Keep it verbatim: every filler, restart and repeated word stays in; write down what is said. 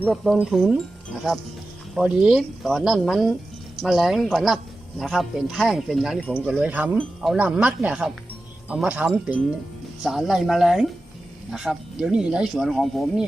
ลดต้นทุนนะครับ พอดีตอนนั้นมันแมลงก็นักนะครับ เป็นแท่งเป็นอย่างที่ผมก็เลยทำเอาน้ำมักเนี่ยครับ เอามาทำเป็นสารไล่แมลง นะครับ เดี๋ยวนี้ในสวนของผมนี่